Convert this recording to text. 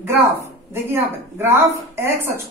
Graph देखिए यहाँ पे ग्राफ एक्स अक्ष।